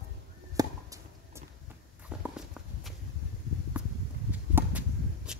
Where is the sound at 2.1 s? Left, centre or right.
Centre.